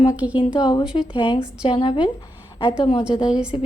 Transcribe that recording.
আমাকে কিন্তু অবশ্যই thanks জানাবেন এত মজাদার রেসিপি।